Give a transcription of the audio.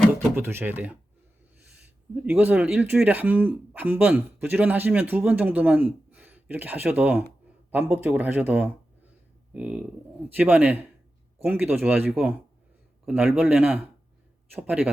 덮어 두셔야 돼요. 이것을 일주일에 한 번, 부지런 하시면 두 번 정도만 이렇게 하셔도, 반복적으로 하셔도 집안에 공기도 좋아지고 그 날벌레나 초파리.